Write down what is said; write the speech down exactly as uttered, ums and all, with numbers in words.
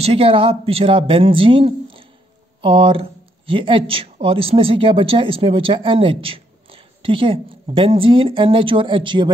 पीछे क्या रहा? पीछे रहा बेंजीन और ये H, और इसमें से क्या बचा? इसमें बचा N H, ठीक है। Benzene, N H और H, ये।